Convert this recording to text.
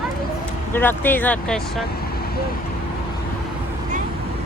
Duraktayız arkadaşlar.